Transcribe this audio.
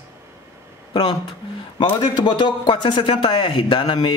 Pronto. Mas Rodrigo, tu botou 470R, dá na mesma.